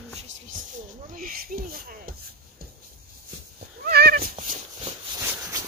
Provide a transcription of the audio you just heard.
Just be slow. Normally you're speeding ahead.